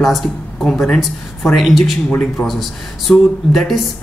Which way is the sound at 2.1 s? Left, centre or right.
Centre.